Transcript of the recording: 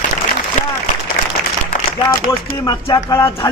भविष्यात ज्या गोष्टी मागच्या काळात झाल्या.